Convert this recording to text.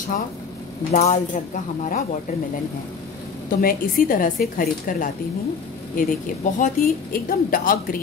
अच्छा लाल रंग का हमारा वाटरमेलन है, तो मैं इसी तरह से खरीद कर लाती हूँ। ये देखिए बहुत ही एकदम डार्क ग्रीन।